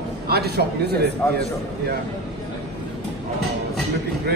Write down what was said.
Artichoke, isn't it? Artichoke. Yes. Yeah. Oh, it's looking great.